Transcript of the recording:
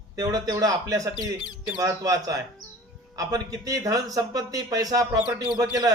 तेवढं तेवढं आपल्यासाठी ते महत्वाचं आहे. आपण किती धन संपत्ती, पैसा, प्रॉपर्टी उभं केलं.